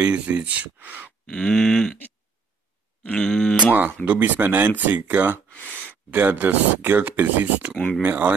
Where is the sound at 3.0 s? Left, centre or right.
Centre.